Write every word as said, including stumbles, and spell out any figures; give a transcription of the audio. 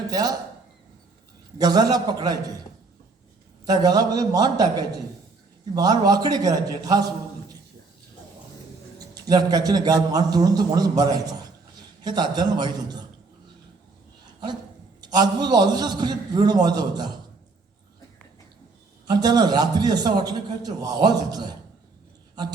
त्या गजाला पकडायचे, त्या गजामध्ये मान टाकायची, ती मान वाकडी करायची, ठास सोडून द्यायची, लटकायची ना गा मान तोडून तो माणूस मरायचा. हे तात्यांना माहीत होतं. आणि आजूबाजूच्याच खोलीत वेणू माझा होता. आणि त्यांना रात्री असं वाटलं काय तर आवाज येतो आहे. आणि.